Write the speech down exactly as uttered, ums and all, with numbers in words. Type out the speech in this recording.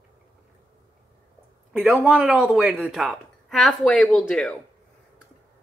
You don't want it all the way to the top. Halfway will do.